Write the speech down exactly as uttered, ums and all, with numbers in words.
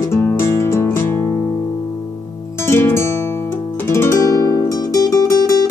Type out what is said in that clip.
(no speech)